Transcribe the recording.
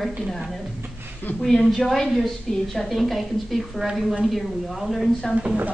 Working on it. We enjoyed your speech. I think I can speak for everyone here. We all learned something about.